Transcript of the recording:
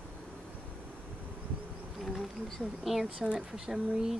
This has ants on it for some reason.